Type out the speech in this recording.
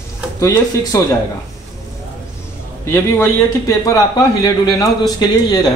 तो ये फिक्स हो जाएगा। ये भी वही है कि पेपर आपका हिले डुले ना हो, तो उसके लिए ये।